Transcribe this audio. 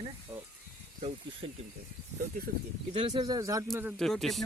हो, 34 सेंटीमीटर, 34च की. किती झालं सर झाड तुम्ही? 33.